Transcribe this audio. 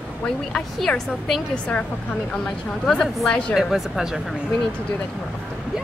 Why we are here. So thank you, Sarah, for coming on my channel. It was a pleasure. It was a pleasure for me. We need to do that more often.